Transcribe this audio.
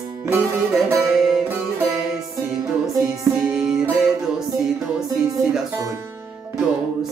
Mi, mi, re, re, mi, re, si, do, si, si, re, do, si, do, si, si, la, sol, do.